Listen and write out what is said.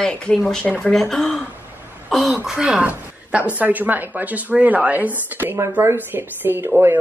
Clean washing from oh crap. That was so dramatic, but I just realised my rosehip seed oil.